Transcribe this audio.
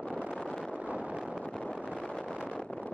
(no speech)